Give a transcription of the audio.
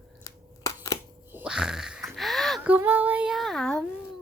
와, 고마워요.